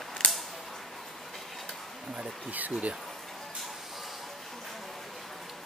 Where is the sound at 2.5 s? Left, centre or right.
Right.